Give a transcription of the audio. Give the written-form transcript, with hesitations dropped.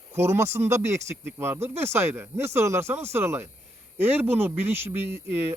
Korumasında bir eksiklik vardır vesaire. Ne sıralarsanız sıralayın. Eğer bunu bilinçli bir